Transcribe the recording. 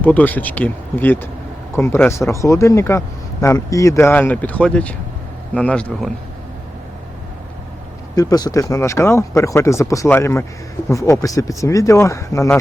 Подушечки від компресора холодильника нам ідеально підходять на наш двигун. Підписуйтесь на наш канал, переходьте за посиланнями в описі під цим відео на наш.